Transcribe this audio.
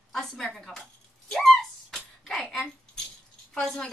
Us American Copper. Yes! Okay, and for this one.